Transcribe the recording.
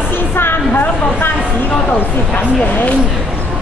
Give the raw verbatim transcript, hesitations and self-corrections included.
先生響個街市嗰度攝緊影。